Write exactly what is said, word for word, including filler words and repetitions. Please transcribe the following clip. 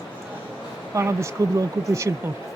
বাংলাদেশ ক্ষুদ্র ও কুটির শিল্প।